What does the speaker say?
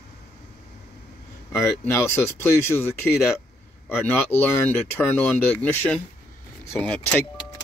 All right, now it says please use the key that are not learned to turn on the ignition. So I'm going to take